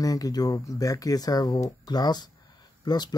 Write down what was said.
कि जो back case है वो ग्लास प्लस।